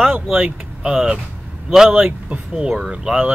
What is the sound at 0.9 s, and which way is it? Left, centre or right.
Speech, centre.